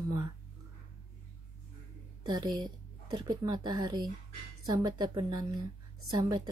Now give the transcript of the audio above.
Dari terbit matahari sampai terbenamnya, sampai.